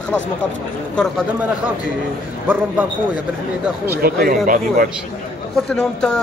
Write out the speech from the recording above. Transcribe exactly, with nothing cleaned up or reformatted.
خلاص مقابله كرة قدم. أنا خاوتي بن رمضان خويا، بن حميده خويا. قلت لهم بعد الماتش؟ قلت لهم.